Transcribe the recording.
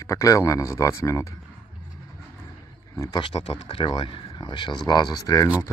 Поклеил, наверное, за 20 минут. Не то, что тот кривой. А сейчас с глазу стрельнул.